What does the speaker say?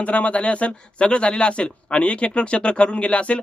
पंचनामा झाले असेल, सगळं झालेलं असेल आणि 1 हेक्टर क्षेत्र खरून गेलं असेल.